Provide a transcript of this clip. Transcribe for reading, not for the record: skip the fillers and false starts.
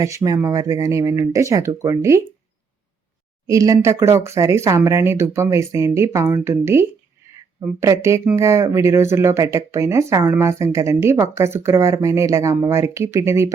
లక్ష్మీ అమ్మవారిది కానీ ఏమైనా ఉంటే చదువుకోండి. ఇల్లంతా కూడా ఒకసారి సాంబ్రాణి ధూపం వేసేయండి, బాగుంటుంది. ప్రత్యేకంగా విడి రోజుల్లో పెట్టకపోయినా శ్రావణ మాసం కదండి, ఒక్క శుక్రవారం అయినా ఇలాగ అమ్మవారికి పిండి దీపాలు.